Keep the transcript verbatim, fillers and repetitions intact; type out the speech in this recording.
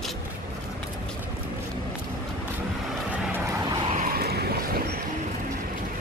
(no speech)